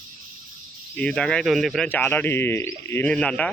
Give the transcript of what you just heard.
ఈ విధంగా అయితే ఉంది ఫ్రెండ్స్. ఆల్రెడీ ఈనిందంట.